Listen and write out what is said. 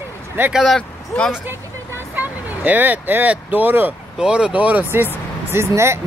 Ne kadar Fuhuş teklif eden sen mi vereceksin? Evet, doğru. Doğru. Siz ne?